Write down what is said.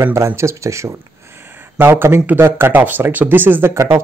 Branches which I showed. Now coming to the cutoffs, right? So this is the cutoff.